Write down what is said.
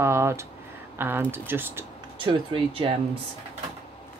Card and just 2 or 3 gems.